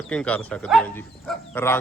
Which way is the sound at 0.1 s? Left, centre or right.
Centre.